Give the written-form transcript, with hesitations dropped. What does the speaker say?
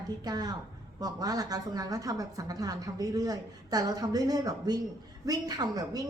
ที่ 9 บอกว่าหลักการทรงงานก็ทำแบบสังฆทานทำเรื่อยๆ แต่เราทำเรื่อยๆแบบวิ่ง วิ่งทำแบบวิ่ง